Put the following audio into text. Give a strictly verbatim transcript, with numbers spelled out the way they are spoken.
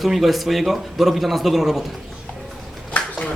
Traktujmy go jak swojego, bo robi dla nas dobrą robotę.